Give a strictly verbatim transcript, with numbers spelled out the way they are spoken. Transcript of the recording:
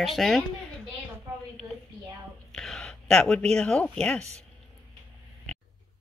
Soon. At the end of the day, they'll probably both be out. That would be the hope, yes.